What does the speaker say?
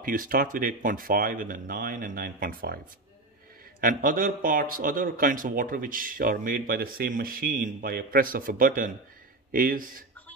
You start with 8.5 and then 9 and 9.5. And other parts, other kinds of water which are made by the same machine by a press of a button is.